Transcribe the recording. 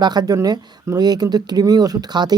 রাখার জন্যে মুরগিকে কিন্তু কৃমি ওষুধ খাওয়াতেই।